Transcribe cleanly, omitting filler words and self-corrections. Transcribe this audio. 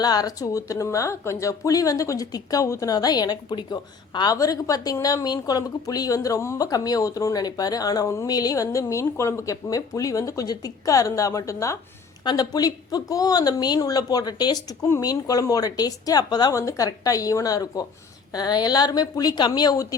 அரைச்சி ஊற்றணும்னா கொஞ்சம் புளி வந்து கொஞ்சம் திக்காக ஊற்றினா தான் எனக்கு பிடிக்கும். அவருக்கு பார்த்தீங்கன்னா மீன் குழம்புக்கு புளி வந்து ரொம்ப கம்மியாக ஊற்றணும்னு நினைப்பாரு. ஆனால் உண்மையிலேயே வந்து மீன் குழம்புக்கு எப்பவுமே புளி வந்து கொஞ்சம் திக்காக இருந்தால் மட்டும்தான் அந்த புளிப்புக்கும் அந்த மீன் உள்ளே போடுற டேஸ்ட்டுக்கும் மீன் குழம்போட டேஸ்ட்டு அப்போ தான் வந்து கரெக்டாக ஈவனாக இருக்கும். எல்லாருமே புளி கம்மியாக ஊற்றி.